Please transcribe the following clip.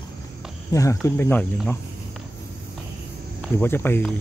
เนี่ยฮะขึ้นไปหน่อยหนึ่งเนาะ หรือว่าจะไป